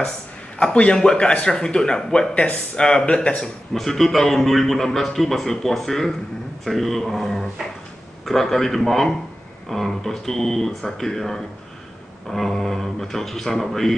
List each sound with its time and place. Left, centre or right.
0.6 s speech: left
2.3 s speech: left
3.7 s a man's voice: centre